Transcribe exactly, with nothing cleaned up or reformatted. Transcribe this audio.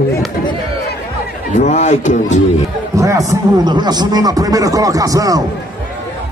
Vai, Candy. Vem a segunda, vem assumindo a primeira colocação.